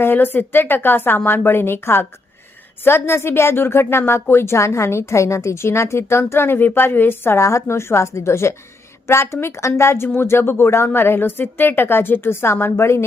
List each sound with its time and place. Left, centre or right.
0.0 s a woman's voice: left
7.3 s a woman's voice: left
10.2 s a woman's voice: left